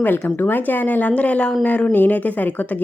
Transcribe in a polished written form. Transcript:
Welcome to my channel. అందరూ ఎలా ఉన్నారు? నేనైతే సరికొత్త.